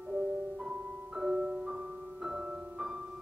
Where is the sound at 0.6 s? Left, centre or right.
Centre.